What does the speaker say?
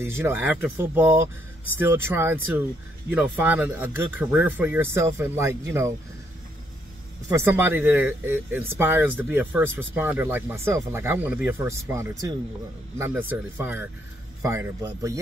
You know, after football, still trying to, you know, find a good career for yourself, and like, you know, for somebody that inspires to be a first responder like myself, and like I want to be a first responder too, not necessarily firefighter, but.